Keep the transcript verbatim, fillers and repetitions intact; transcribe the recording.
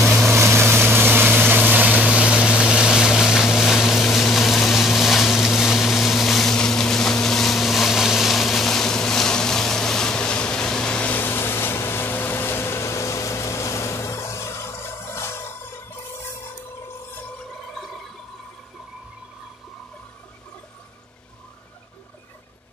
(no speech)